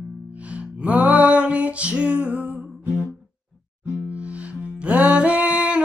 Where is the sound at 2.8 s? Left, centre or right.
Right.